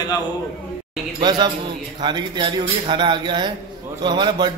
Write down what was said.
बस अब खाने की तैयारी हो गई, खाना आ गया है। तो हमारा बर्थडे।